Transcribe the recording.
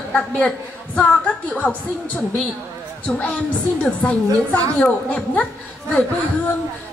Đặc biệt do các cựu học sinh chuẩn bị, chúng em xin được dành những giai điệu đẹp nhất về quê hương.